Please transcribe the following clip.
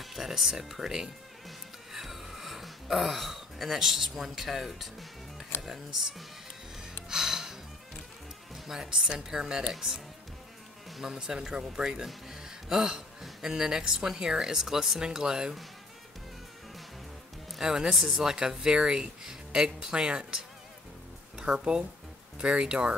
That is so pretty. Oh, and that's just one coat. Heavens. Might have to send paramedics. Mama's having trouble breathing. Oh, and the next one here is Glisten and Glow. Oh, and this is like a very eggplant purple, very dark.